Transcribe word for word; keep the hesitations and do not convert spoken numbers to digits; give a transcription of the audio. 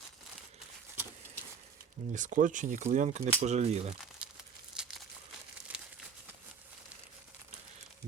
Ні скотчу, ні клейонки не пожаліли.